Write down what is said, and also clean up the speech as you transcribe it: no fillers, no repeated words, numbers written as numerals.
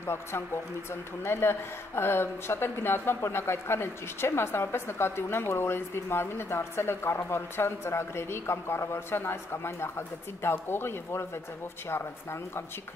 Խմբակցության կողմից ընդունելը, շատեր գնահատում են, օրինակ, այդքան էլ ճիշտ չէ, մասնավորապես նկատի ունեմ, որ օրենսդիր մարմինը դարձել է կառավարության ծրագրերի կամ կառավարության այս կամ այն նախագծի դակողը եւ որևէ ձևով չի առանձնանում կամ չի։